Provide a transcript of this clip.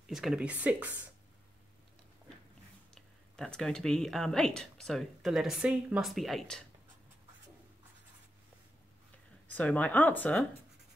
Is going to be 6. That's going to be 8. So the letter C must be 8. So my answer